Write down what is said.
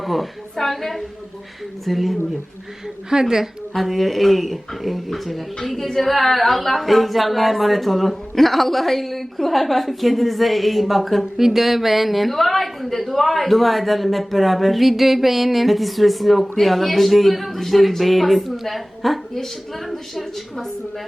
O. Sen de. Söyleyemiyorum. Hadi. Hadi iyi, iyi geceler. İyi geceler. Allah İyi geceler, Allah'a emanet olun. Allah hayırlı uykular versin. Kendinize iyi bakın. Videoyu beğenin. Dua edin de, dua edin. Dua edelim hep beraber. Videoyu beğenin. Fetih Suresini okuyalım. Yaşıtlarım dışarı Videoyu beğenin. çıkmasın de. Ha? Yaşıtlarım dışarı çıkmasın de.